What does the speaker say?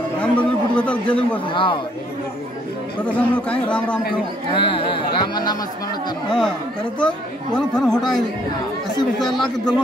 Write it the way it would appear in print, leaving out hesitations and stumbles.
राम लक्ष्मण गुट बदल जेलेम बसो। हाँ। बता सामने काई राम राम करो। हाँ, हाँ, राम नाम स्मरण करो। हाँ, करे तो वन फन होटाय नी। असी विचार लाख दलो।